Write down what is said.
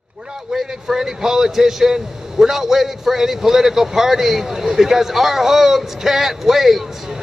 We're not waiting for any politician. We're not waiting for any political party because our homes can't wait.